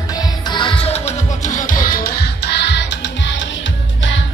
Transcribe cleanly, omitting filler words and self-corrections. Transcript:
Kuna chombo cha kuwatunza watoto.